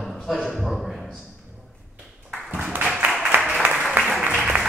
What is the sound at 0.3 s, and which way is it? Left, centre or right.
Speech, centre.